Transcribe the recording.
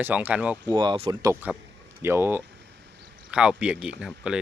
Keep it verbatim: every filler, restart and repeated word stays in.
สองคันว่ากลัวฝนตกครับ เดี๋ยว ข้าวเปียกอีกนะครับก็เลย